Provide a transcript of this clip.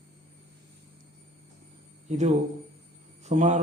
ಇದು ಸುಮಾರು.